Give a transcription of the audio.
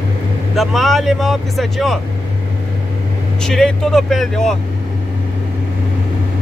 Da mal mal pisadinha, ó. Tirei todo o pé, ó.